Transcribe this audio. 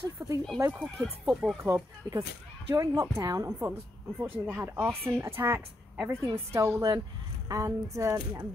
For the local kids football club, because during lockdown, unfortunately, they had arson attacks, everything was stolen, and yeah, I'm